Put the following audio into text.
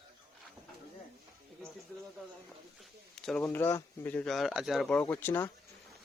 চলো বন্ধুরা, ভিডিওটা আজ আর বড় করছি না।